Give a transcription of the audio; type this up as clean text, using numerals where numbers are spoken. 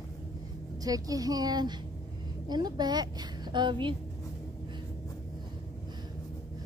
Take your hand in the back of you.